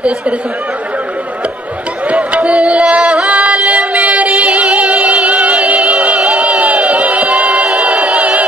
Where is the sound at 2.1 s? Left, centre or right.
Right.